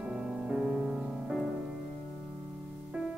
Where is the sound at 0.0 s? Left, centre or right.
Centre.